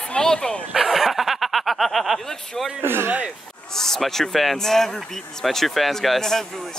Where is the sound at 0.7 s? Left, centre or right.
Centre.